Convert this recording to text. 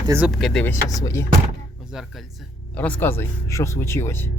Ти зубки дивишся свої у зеркальце. Розказуй, що случилось.